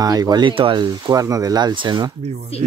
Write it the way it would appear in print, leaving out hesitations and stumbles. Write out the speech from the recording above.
Ah, igualito al cuerno del alce, ¿no? Sí.